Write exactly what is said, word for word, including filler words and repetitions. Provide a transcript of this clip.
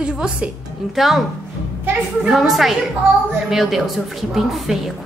De você. Então, vamos sair. Meu Deus, eu fiquei bem feia.